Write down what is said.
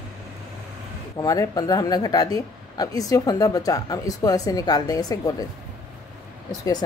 हमारे 15 हमने घटा दिए। अब इस जो फंदा बचा हम इसको ऐसे निकाल देंगे, ऐसे गोले इसको ऐसे।